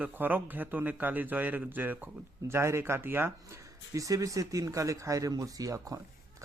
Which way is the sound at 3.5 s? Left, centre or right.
Right.